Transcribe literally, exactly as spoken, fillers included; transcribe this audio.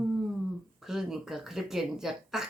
그러니까 그렇게 이제 딱.